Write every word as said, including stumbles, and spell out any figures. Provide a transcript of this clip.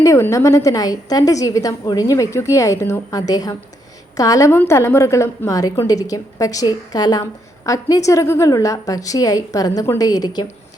ഉന്നമനത്തിനായി തന്റെ ജീവിതം ഉഴിഞ്ഞുവെക്കുകയായിരുന്നു അദ്ദേഹം. കാലവും തലമുറകളും മാറിക്കൊണ്ടിരിക്കും, പക്ഷേ കലാം അഗ്നിച്ചിറകുകളുള്ള പക്ഷിയായി പറന്നുകൊണ്ടേയിരിക്കും.